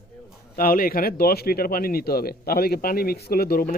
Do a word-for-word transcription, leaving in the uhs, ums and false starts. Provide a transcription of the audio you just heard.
তাহলে এখানে দশ লিটার পানি নিতে হবে। তাহলে কি পানি মিক্স করলে দ্রবণের